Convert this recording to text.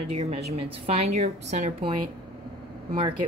Do your measurements. Find your center point, mark it.